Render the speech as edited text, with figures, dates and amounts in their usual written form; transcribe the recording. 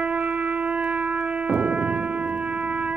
(no speech)